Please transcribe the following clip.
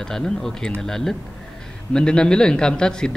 Okay እንላለን። ምንድነው የሚለው? Income tax።